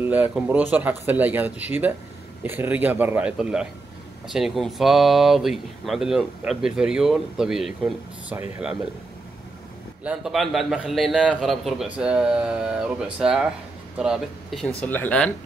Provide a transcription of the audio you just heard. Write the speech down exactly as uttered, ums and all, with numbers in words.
الكمبروسر حق الثلاجة هذا توشيبا، يخرجها برا يطلعه عشان يكون فاضي، مع ذلك نعبي الفريون طبيعي يكون صحيح العمل. الآن طبعا بعد ما خليناه قرابة ربع ساعة، ربع ساعة قرابة، إيش نصلح الآن؟